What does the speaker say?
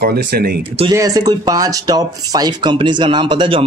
College से नहीं। तुझे ऐसे कोई 5 टॉप 5 कंपनीज का नाम पता है जो?